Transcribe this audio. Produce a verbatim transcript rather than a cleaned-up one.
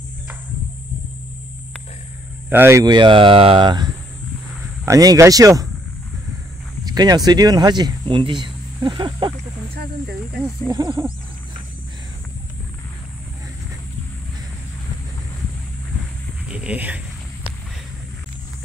아이고야. 안녕히 가시오. 그냥 쓰리운 하지, 문디. 그래도 괜찮은데 의의가 있어요. 예.